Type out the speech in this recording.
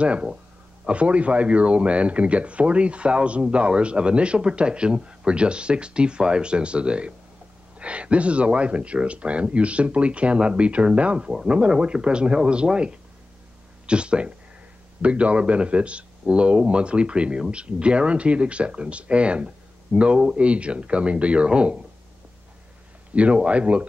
Example, a 45-year-old man can get $40,000 of initial protection for just 65 cents a day. This is a life insurance plan you simply cannot be turned down for, no matter what your present health is like. Just think, big dollar benefits, low monthly premiums, guaranteed acceptance, and no agent coming to your home. You know, I've looked